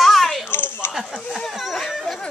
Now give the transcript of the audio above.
Oh my.